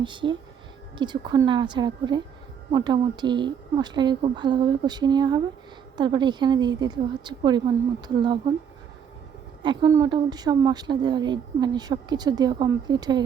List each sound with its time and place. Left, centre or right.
0.0 s a woman's voice: centre
9.6 s speech: centre